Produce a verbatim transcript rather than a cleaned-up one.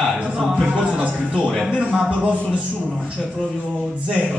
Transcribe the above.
È stato un percorso da scrittore. A me non mi ha proposto nessuno, cioè proprio zero.